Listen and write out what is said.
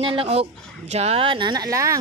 Yan lang oh. Diyan, ana lang.